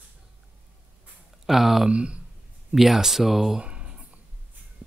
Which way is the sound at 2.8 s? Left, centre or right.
Centre.